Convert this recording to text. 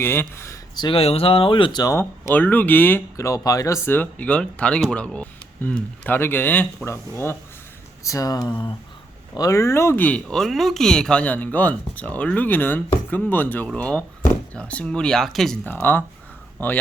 제가 영상 하나 올렸죠. 얼룩이 그리고 바이러스 이걸 다르게 보라고. 다르게 보라고. 자, 얼룩이에 관여하는 건, 자, 얼룩이는 근본적으로 자, 식물이 약해진다.